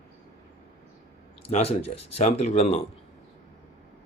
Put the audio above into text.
నాశనం చేస్తాయి. సామెతల గ్రంథం.